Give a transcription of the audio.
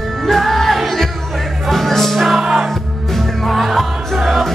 I knew it from the start. And my arms are